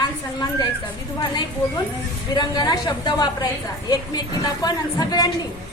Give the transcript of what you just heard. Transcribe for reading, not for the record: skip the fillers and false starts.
मान सन्मान द्यायचा. विधवा नाही बोलून वीरांगना शब्द वापरायचा एकमेकीला पण आणि सगळ्यांनी.